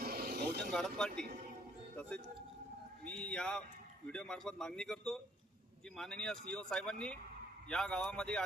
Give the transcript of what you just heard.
बहुजन Bharat party. तसेच मी या व्हिडिओमार्फत मागणी करतो की माननीय सीओ साहेबांनी या गावामध्ये.